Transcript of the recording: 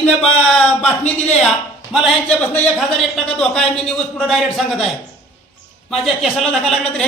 मी बातमी दिली या मला ह्यांच्यापासून 1001% धोका आहे. मी न्यूज पुढे डायरेक्ट सांगत आहे. माझ्या केसाला धक्का लागला तर.